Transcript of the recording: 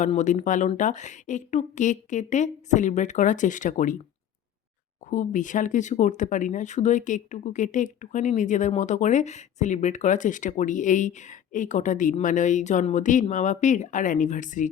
জন্মদিন পালনটা একটু কেক কেটে সেলিব্রেট করার চেষ্টা করি। খুব বিশাল কিছু করতে পারি না, শুধু ওই কেকটুকু কেটে একটুখানি নিজেদের মতো করে সেলিব্রেট করার চেষ্টা করি এই এই কটা দিন, মানে ওই জন্মদিন মা বাপির আর অ্যানিভার্সারি।